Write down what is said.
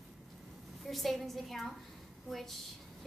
Your savings account, which